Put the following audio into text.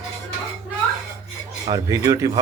আর ভিডিওটি ভালো।